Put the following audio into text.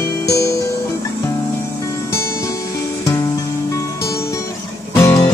(no speech)